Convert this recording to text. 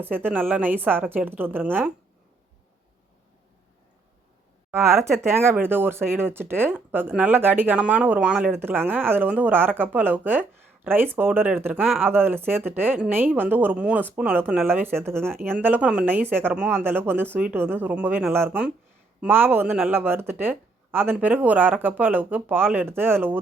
சேர்த்து நல்லா நைஸாக அரைச்சி எடுத்துகிட்டு வந்துடுங்க. அரைச்ச தேங்காய் விழுது ஒரு சைடு வச்சுட்டு இப்போ நல்லா கடி கனமான ஒரு வாணல் எடுத்துக்கலாங்க. அதில் வந்து ஒரு அரை கப்பு அளவுக்கு ரைஸ் பவுடர் எடுத்துருக்கேன். அதை அதில் சேர்த்துட்டு நெய் வந்து ஒரு 3 ஸ்பூன் அளவுக்கு நல்லாவே சேர்த்துக்குங்க. எந்த அளவுக்கு நம்ம நெய் சேர்க்குறோமோ அந்த அளவுக்கு வந்து ஸ்வீட்டு வந்து ரொம்பவே நல்லாயிருக்கும். மாவை வந்து நல்லா வறுத்துட்டு அதன் பிறகு ஒரு அரை கப்பு அளவுக்கு பால் எடுத்து அதில்.